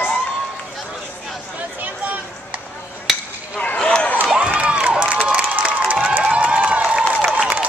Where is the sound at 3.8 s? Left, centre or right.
Centre.